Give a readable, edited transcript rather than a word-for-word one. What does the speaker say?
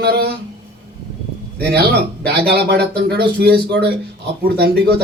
నేను వెళ్ళను, బ్యాగ్ అలా పడేస్తుంటాడు, షూ వేసుకోడు. అప్పుడు తండ్రికో.